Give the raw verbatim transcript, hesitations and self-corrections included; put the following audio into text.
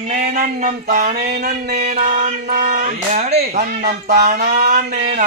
நன்னம் தானே நன்னே நான்னா தன்னம் தானே.